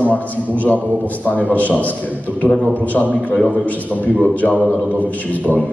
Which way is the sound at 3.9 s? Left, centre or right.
Centre.